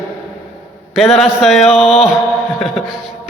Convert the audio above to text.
배달 왔어요.